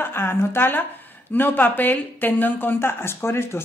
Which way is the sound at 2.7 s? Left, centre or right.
Left.